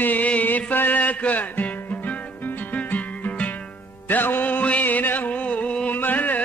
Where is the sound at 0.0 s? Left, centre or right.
Left.